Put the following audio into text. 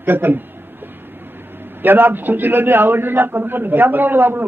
कल्पना. त्याला सुचलेली आवडलेल्या कल्पना त्याप्रमाणे वापरू.